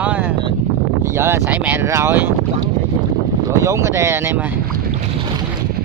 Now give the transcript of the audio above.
Giờ là xảy mẹ rồi. Rồi vốn cái tre anh em ơi.